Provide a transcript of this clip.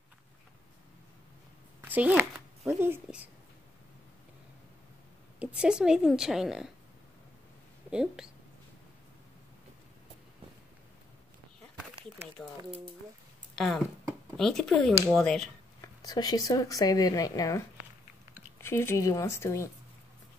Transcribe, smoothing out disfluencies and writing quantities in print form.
So yeah, what is this? It says made in China. Oops. I have to feed my dog. I need to put in water. So she's so excited right now. She really wants to eat.